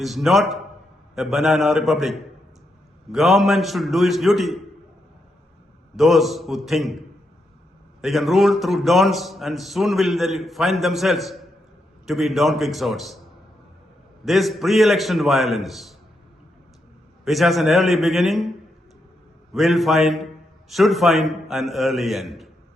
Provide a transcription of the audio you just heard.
Is not a banana republic. Government should do its duty. Those who think they can rule through dons and soon will they find themselves to be Don Quixotes. This pre-election violence, which has an early beginning, should find an early end.